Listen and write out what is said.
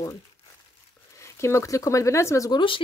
كما قلت لكم البنات ما تقولوش.